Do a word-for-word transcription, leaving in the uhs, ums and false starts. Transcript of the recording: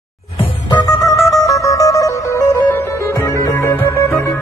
(no speech)